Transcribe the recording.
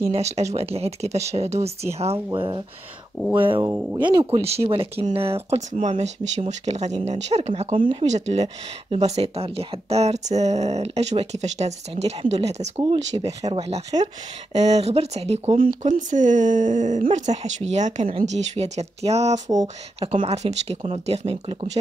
ليناش الأجواء ديال العيد كيفاش دوزتيها ويعني وكل شيء، ولكن قلت ماشي مشكل، غادي نشارك معكم الحويجات البسيطة اللي حضرت. الأجواء كيفاش دازت عندي، الحمد لله داز كل شيء بخير وعلى خير. غبرت عليكم، كنت مرتاحة شوية، كان عندي شوية ديال الضياف، وراكم عارفين فاش كيكونوا الضياف ما يمكن لكمش.